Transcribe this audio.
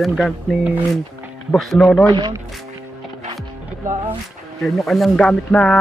Yung gamit ni Boss Nonoy. Yan yung kanyang gamit na.